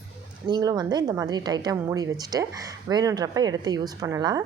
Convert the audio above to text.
நீங்களும் வந்து இந்த மாதிரி டைட்டாக மூடி வச்சுட்டு வேணுன்றப்ப எடுத்து யூஸ் பண்ணலாம்.